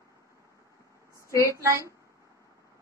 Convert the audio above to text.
Straight line.